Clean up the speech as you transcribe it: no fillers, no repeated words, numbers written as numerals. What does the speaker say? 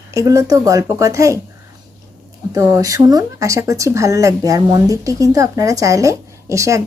এগুলো তো গল্প কথাই। তো শুনুন, আশা করছি ভালো লাগবে। আর মন্দিরটি কিন্তু আপনারা চাইলে এসে।